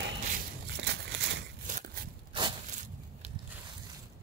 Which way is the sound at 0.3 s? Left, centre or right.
Right.